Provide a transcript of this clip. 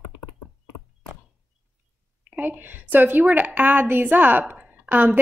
Okay, so if you were to add these up,